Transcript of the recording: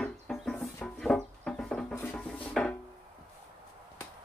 (no speech)